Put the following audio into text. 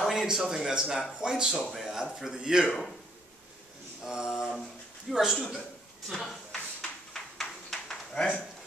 Now we need something that's not quite so bad for the U. You are stupid. Right?